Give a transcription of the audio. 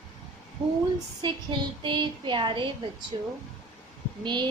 फूल से खिलते प्यारे बच्चों, मेरे।